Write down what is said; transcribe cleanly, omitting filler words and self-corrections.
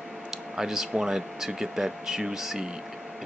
I just wanted to get that juicy.